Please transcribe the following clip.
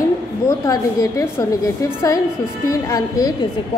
Both are negative, so negative sign. 15 and 8 is equal.